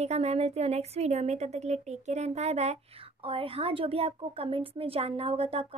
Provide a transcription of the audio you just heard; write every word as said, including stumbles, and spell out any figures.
मैं मिलती हूँ नेक्स्ट वीडियो में, तब तक के लिए take care and bye bye. और हाँ, जो भी आपको कमेंट्स में जानना होगा तो आप।